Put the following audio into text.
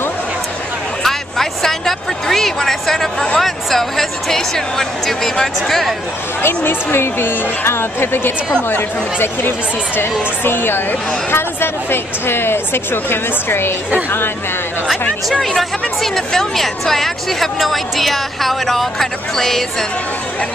I signed up for 3 when I signed up for 1, so hesitation wouldn't do me much good. In this movie, Pepper gets promoted from executive assistant to CEO. How does that affect her sexual chemistry with Iron Man? I'm not sure. You know, I haven't seen the film yet, so I actually have no idea how it all kind of plays and